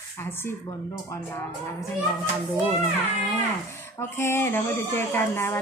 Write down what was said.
อาชีพบนโลกออนไลน์นะเพื่อนๆลองทำดูนะคะโอเคเดี๋ยวเราจะเจอกันนะ